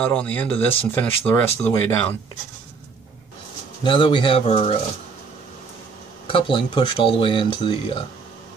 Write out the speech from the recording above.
Out on the end of this and finish the rest of the way down. Now that we have our coupling pushed all the way into the